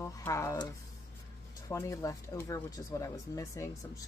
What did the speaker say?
Have 20 left over, which is what I was missing, so I'm just